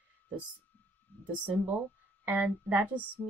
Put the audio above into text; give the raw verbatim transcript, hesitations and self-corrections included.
this the symbol, and that just